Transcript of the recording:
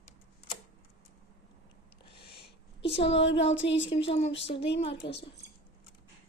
İnşallah o baltayı hiç kimse almamıştır, değil mi arkadaşlar?